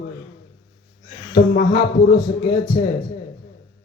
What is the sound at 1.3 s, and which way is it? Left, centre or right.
Speech, left.